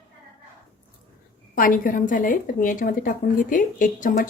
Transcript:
पाणी गरम झालं आहे, तर मी याच्यामध्ये टाकून घेते 1 चम्मच.